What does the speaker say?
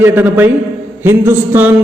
పర్యటనపై హిందుస్థాన్.